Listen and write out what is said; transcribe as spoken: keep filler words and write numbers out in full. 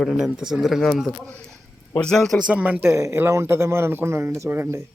చూడండి ఎంత సుందరంగా ఉందో. ఒరిజినల్ తులసమ్మ అంటే ఎలా ఉంటుందేమో అని అనుకున్నానండి. చూడండి.